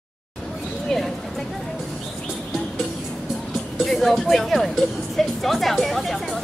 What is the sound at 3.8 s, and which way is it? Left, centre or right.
Speech, centre.